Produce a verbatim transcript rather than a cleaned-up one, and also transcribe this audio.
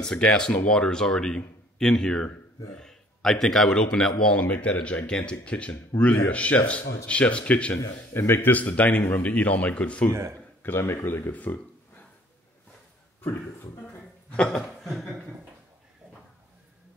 The gas and the water is already in here. Yeah. I think I would open that wall and make that a gigantic kitchen, really Yeah. a chef's Oh, it's- chef's kitchen, Yeah. and make this the dining room to eat all my good food, Yeah. because I make really good food. Pretty good food. Okay.